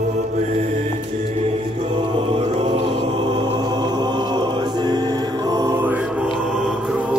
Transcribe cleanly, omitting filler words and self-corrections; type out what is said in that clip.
Ой, по.